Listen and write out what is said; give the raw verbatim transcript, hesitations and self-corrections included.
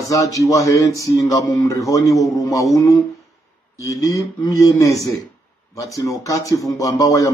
Zaji wa hensi nga mumrihoni wa urumwa unu ili myeneze batsino kati vumbwamba ya.